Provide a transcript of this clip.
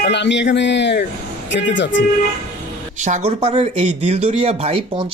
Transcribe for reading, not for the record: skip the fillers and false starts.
তাহলে আমি এখানে খেতে চাচ্ছি। সাগরপাড়ের এই দিলদরিয়া ভাই।